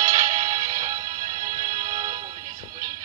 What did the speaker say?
The woman is a wooden.